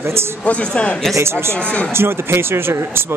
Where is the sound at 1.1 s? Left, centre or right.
Right.